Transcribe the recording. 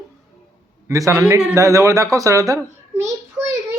दिसाना नीट जवळ दाखव सरळ तर. मी फुल.